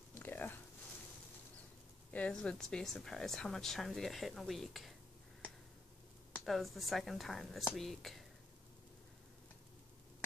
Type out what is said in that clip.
Yeah. You guys would be surprised how much times you get hit in a week. That was the second time this week.